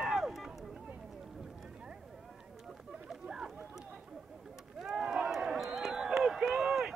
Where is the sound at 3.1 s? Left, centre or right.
Centre.